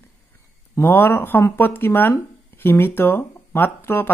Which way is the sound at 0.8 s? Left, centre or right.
Left.